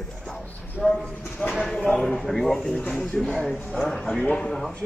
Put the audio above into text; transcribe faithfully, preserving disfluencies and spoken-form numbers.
Have you walked in the house yet? Have you walked in the house yet?